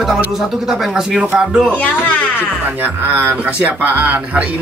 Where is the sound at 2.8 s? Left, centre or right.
Right.